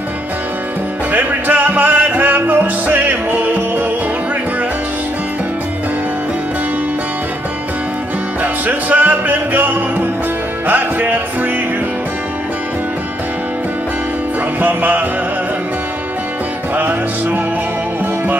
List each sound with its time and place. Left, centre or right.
1.1 s music: right
8.6 s music: right
10.7 s music: right
14.6 s music: right
16.7 s music: right